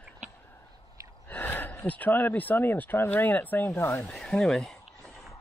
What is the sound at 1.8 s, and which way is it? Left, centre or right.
Speech, left.